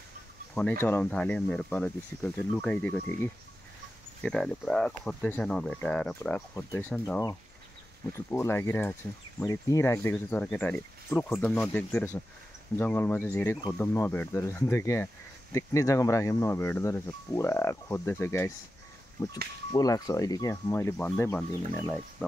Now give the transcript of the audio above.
फोनै चलाउनु थालेँ। मेरो पालो त्यो सिकल चाहिँ लुकाइदिएको थिएँ कि केटाहरूले पुरा खोज्दैछ, नभेटाएर पुरा खोज्दैछ नि त हो। म चुप्पो लागिरहेको छु, मैले त्यहीँ राखिदिएको छु, तर केटाहरूले यत्रो खोज्दा पनि नदेख्दो रहेछ। जङ्गलमा चाहिँ धेरै खोज्दा पनि नभेट्दो रहेछ नि त क्या, देख्ने जग्गामा राखे पनि नभेट्दो रहेछ। पुरा खोज्दैछ गाइस, म चुप्पो लाग्छ अहिले क्या, मैले भन्दै भन्दिनँ यिनीहरूलाई एकदम।